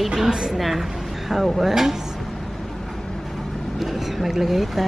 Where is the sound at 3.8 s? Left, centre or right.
Centre.